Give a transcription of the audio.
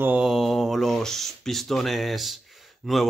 Los pistones nuevos.